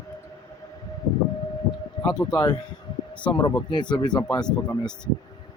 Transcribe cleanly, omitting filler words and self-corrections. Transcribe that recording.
A tutaj są robotnicy, widzą Państwo, tam jest.